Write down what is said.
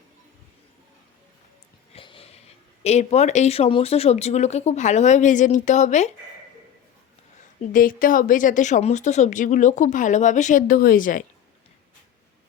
এরপর এই সমস্ত সবজিগুলোকে খুব ভালোভাবে ভেজে নিতে হবে। দেখতে হবে যাতে সমস্ত সবজিগুলো খুব ভালোভাবে সেদ্ধ হয়ে যায়।